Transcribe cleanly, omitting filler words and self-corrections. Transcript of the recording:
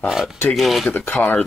Taking a look at the card,